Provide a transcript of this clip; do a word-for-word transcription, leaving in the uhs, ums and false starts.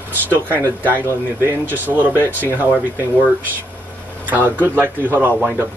Still kind of dialing it in just a little bit, seeing how everything works. Uh, good likelihood I'll wind up